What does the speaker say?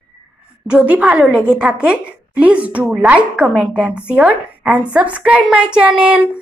যদি ভালো লেগে থাকে, please do like, comment and share and subscribe my channel.